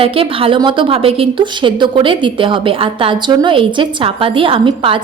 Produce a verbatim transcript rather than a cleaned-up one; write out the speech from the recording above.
এটাকে ভালো মতোভাবে কিন্তু সেদ্ধ করে দিতে হবে। আর তার জন্য এই যে চাপা দিয়ে আমি পাঁচ।